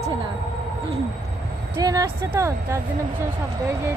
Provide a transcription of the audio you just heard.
না, ট্রেন আসছে তো, তার জন্য ভীষণ শব্দ। এই যে।